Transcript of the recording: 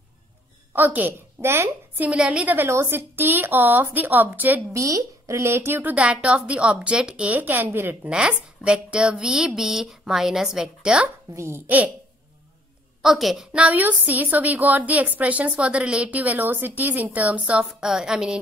Okay, then similarly the velocity of the object B relative to that of the object A can be written as vector VB minus vector VA. Okay, now you see, so we got the expressions for the relative velocities in terms of,